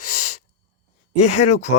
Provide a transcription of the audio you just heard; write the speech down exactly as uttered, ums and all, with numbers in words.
이 해를 구하.